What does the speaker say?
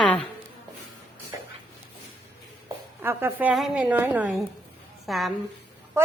เอากาแฟให้แม่น้อยหน่อย สาม